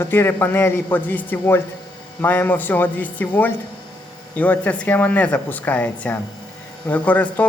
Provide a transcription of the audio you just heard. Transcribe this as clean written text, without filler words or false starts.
4 панелі по 200 вольт, маємо всього 200 вольт. І оця схема не запускається. Використовуємо.